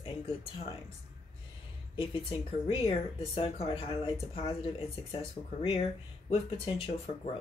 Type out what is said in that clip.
and good times. If it's in career, the Sun card highlights a positive and successful career with potential for growth.